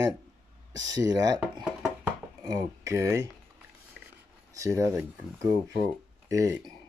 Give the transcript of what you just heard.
See that? Okay. See that? The GoPro 8.